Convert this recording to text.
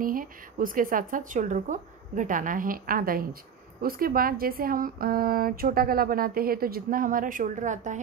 है, उसके साथ साथ शोल्डर को घटाना है आधा इंच। उसके बाद जैसे हम छोटा गला बनाते हैं तो जितना हमारा शोल्डर आता है।